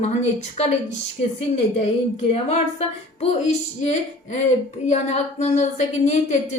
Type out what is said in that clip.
Hani çıkar ilişkisiyle de ilgili varsa bu işi yani aklınızdaki niyet ettiğiniz.